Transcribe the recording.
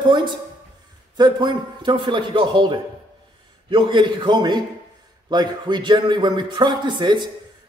Third point, don't feel like you got to hold it. Yoko Geri Kekomi, like we generally, when we practice it,